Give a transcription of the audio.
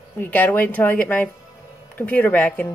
We gotta wait until I get my computer back and